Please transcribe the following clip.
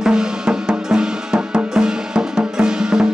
(no speech)